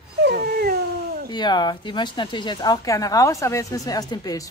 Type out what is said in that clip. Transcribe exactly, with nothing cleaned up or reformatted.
So. Ja, die möchten natürlich jetzt auch gerne raus, aber jetzt müssen wir erst den Bild.